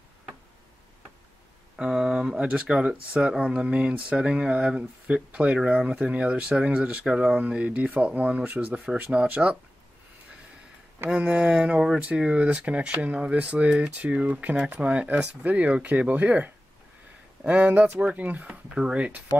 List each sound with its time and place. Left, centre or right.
1.8 s speech: centre; by 8.8 s right
9.1 s speech: centre
11.1 s speech: centre